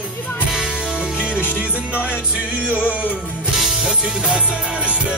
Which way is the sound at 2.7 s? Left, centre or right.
Right.